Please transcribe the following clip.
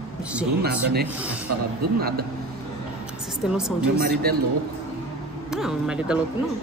Gente. Do nada, né? Mas fala do nada. Vocês têm noção disso? Meu marido é louco. Não, meu marido é louco, não.